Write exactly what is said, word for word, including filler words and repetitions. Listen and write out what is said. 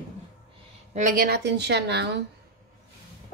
Lalagyan natin siya ng